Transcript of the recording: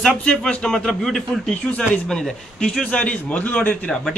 Sabse first ನಮ್ಮ ಹತ್ರ beautiful tissue saris ಬಂದಿದೆ. ಟಿಶ್ಯೂ ಸ್ಯಾರೀಸ್ ಮೊದಲು ನೋಡಿರ್ತೀರಾ, ಬಟ್.